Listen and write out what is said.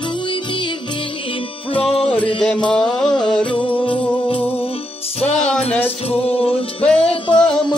Lui divin, flori de măru, s-a născut pe pământ.